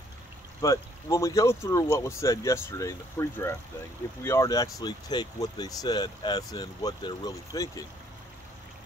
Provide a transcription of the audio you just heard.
But when we go through what was said yesterday in the pre-draft thing, if we are to actually take what they said as in what they're really thinking,